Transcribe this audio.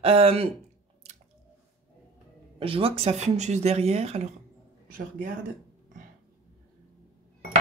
Je vois que ça fume juste derrière, alors je regarde.